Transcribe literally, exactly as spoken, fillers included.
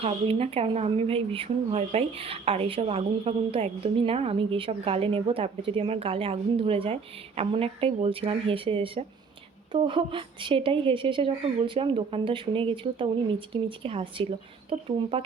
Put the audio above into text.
খাবোই না, কেননা আমি ভাই ভীষণ ভয় পাই। আর এইসব আগুন ফাগুন তো একদমই না, আমি এইসব গালে নেবো, তারপরে যদি আমার গালে আগুন ধরে যায়, এমন একটাই বলছিলাম হেসে হেসে। তো সেটাই হেসে হেসে যখন বলছিলাম, দোকানদার শুনে গেছিলো, তা উনি মিচকে মিচকে হাসছিলো। তো টুম্পা।